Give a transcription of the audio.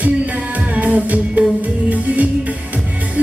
На Буковині.